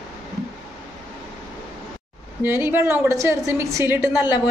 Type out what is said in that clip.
ഞാൻ ഈ വെള്ളം കൂടെ ചേർത്ത് മിക്സിയിലിട്ട് നല്ലപോലെ